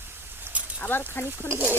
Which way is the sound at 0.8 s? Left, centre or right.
Left.